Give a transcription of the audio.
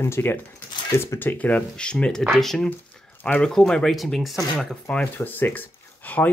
To get this particular Schmidt edition. I recall my rating being something like a 5 to a 6. High.